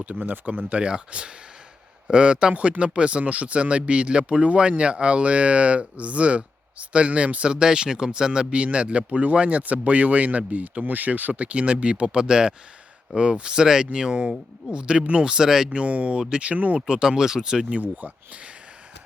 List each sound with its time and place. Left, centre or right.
0.2 s speech: right
16.8 s speech: centre
17.7 s speech: right